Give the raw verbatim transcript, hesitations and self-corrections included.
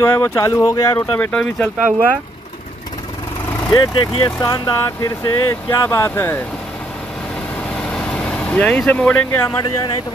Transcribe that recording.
जो है वो चालू हो गया, रोटावेटर भी चलता हुआ। ये देखिए शानदार, फिर से क्या बात है। यहीं से मोड़ेंगे हम, हट जाए नहीं तो।